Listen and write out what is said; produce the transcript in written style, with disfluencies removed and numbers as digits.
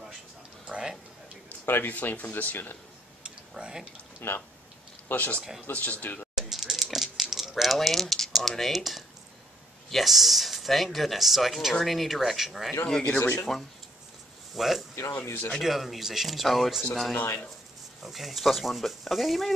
Right? But I'd be fleeing from this unit. Right. No. Let's just do this. Okay. Rallying on an 8. Yes, thank goodness. So I can turn any direction, right? You You don't have a get a musician? reform. What? You don't have a musician. I do have a musician. He's right here. Oh, it's a So it's a 9. 9. Okay. It's +1, but okay, you made it.